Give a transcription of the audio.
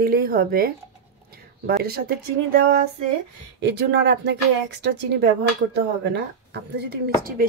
দিলেই হবে। বা এর সাথে চিনি দেওয়া আছে, এর জন্য আর আপনাকে এক্সট্রা চিনি ব্যবহার করতে হবে না। আপনি যদি মিষ্টি বেশি